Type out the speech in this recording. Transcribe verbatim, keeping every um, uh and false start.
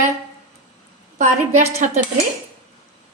ಭಾರಿ ಬೆಸ್ಟ್ ಹತ್ತತ್ರಿ.